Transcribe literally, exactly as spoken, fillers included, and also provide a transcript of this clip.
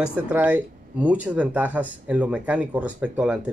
Este trae muchas ventajas en lo mecánico respecto al anterior.